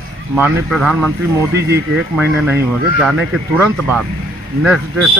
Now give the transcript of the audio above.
माननीय प्रधानमंत्री मोदी जी के एक महीने नहीं होंगे, जाने के तुरंत बाद नेक्स्ट डे से।